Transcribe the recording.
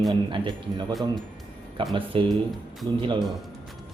เงินอันจะกินเราก็ต้อง กลับมาซื้อรุ่นที่เรา